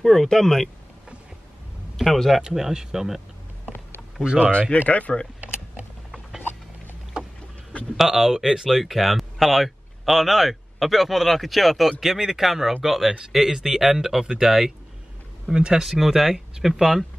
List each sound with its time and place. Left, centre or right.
0.0 s speech: centre
2.0 s speech: centre
2.5 s speech: centre
4.5 s speech: left
4.8 s speech: left
8.0 s speech: centre
8.6 s speech: centre
12.0 s speech: centre
15.5 s speech: right
15.8 s speech: centre